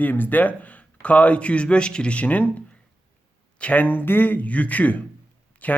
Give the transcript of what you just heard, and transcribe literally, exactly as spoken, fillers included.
Dediğimizde K iki yüz beş kirişinin kendi yükü.